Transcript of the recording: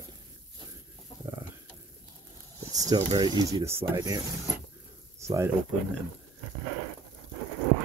It's still very easy to slide in, slide open, and.